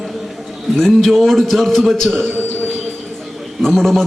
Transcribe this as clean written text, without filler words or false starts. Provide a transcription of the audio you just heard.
നെഞ്ചോട് ചേർത്ത് വെച്ച് നമ്മുടെ.